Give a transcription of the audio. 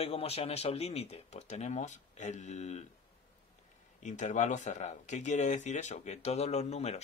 De cómo sean esos límites, pues tenemos el intervalo cerrado. ¿Qué quiere decir eso? Que todos los números